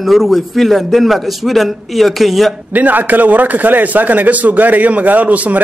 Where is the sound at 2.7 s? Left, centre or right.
Right.